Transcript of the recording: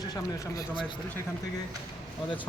সামনে এসে আমরা জমায়েত করি। সেখান থেকে আমাদের।